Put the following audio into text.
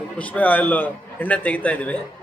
ಪುಷ್ಪ oil ಎಣ್ಣೆ ತೆಗಿತಾ ಇದೀವಿ.